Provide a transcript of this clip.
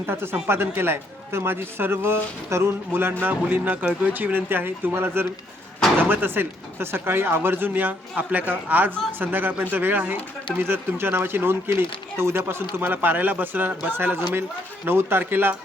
ग्रंथाचं संपादन केलं आहे. तर माझी सर्व तरुण मुलांना, मुलींना कळकळीची विनंती आहे, तुम्हाला जर जमत असेल तर सकाळी आवर्जून या. आपल्या का आज संध्याकाळपर्यंत वेळ आहे. तुम्ही जर तुमच्या नावाची नोंद केली तर उद्यापासून तुम्हाला पारायला बसायला जमेल. 9 तारखेला.